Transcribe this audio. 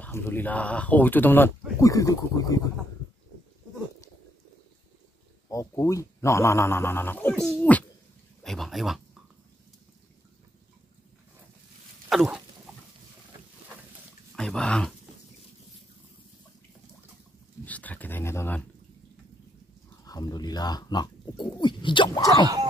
Alhamdulillah. Oh, itu teman-teman. Kuy, kuy, kuy, kuy, kuy, kuy. Oh, kuy. Nah, nah, nah, nah, nah, nah. Oh, kuy. Ayo bang, ayo bang. Aduh. Ayo bang. Strike kita ini teman-teman. Alhamdulillah. Nah, kuy, hijau bang.